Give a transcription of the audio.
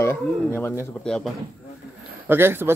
Ya, nyamannya seperti apa. Oke, sobat.